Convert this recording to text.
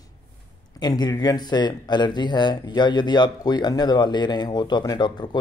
Ingredient से allergy है, या यदि आप कोई अन्य दवा ले रहे हो तो अपने डॉक्टर को।